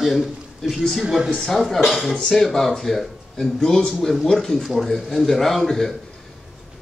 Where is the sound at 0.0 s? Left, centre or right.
Centre.